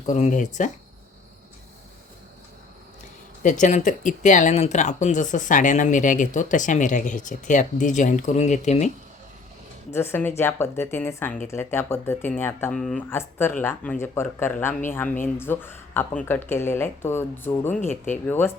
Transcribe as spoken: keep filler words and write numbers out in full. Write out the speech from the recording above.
करून घ्यायचं. त्याच्यानंतर इथे आल्यानंतर आपण जसं साड्यांना मिऱ्या घेतो तशा मिऱ्या घ्यायच्या. हे अगदी जॉईंट करून घेते मी. जसं मी ज्या पद्धतीने सांगितलं त्या पद्धतीने आता अस्तरला म्हणजे परकरला मी हा मेन जो आपण कट केलेला आहे तो जोडून घेते व्यवस्थित.